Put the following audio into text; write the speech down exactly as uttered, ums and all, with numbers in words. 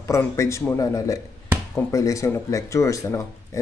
Front page muna na le- compilation of lectures, ano.